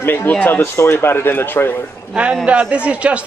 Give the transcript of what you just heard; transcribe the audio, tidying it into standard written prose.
We'll tell the story about it in the trailer. And this is just